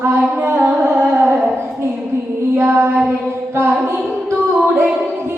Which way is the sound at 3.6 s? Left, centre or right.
Right.